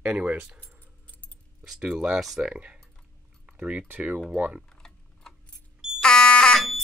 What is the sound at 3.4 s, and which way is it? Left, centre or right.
Keys jangling, centre.